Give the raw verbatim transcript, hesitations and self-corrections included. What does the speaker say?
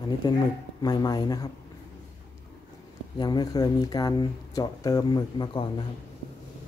อันนี้เป็นหมึกใหม่ๆนะครับ ยังไม่เคยมีการเจาะเติมหมึกมาก่อนนะครับ